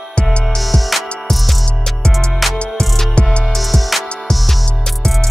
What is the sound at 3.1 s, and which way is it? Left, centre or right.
Music, left.